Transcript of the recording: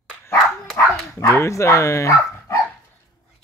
Loser.